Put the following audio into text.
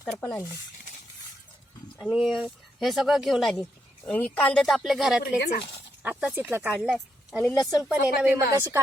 साखर पण आणली आणि हे सगळं घेऊन आली. आणि कांदे तर आपल्या घरातलेच आहे. आत्ताच इथला काढलाय आणि लसूण पण आहे ना, मी मगाशी.